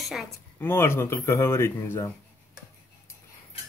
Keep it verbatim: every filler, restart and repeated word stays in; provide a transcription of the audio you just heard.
Можно, только говорить нельзя.